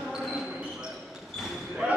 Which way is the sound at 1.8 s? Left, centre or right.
Centre.